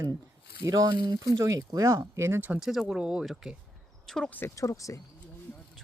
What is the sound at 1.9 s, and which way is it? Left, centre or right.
Speech, right.